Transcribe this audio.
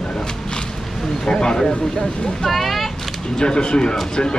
来啦，500。真正足水啊，真。